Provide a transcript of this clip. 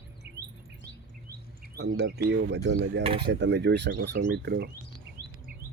અંદરથી એવો બધો નજારો છે, તમે જોઈ શકો છો મિત્રો.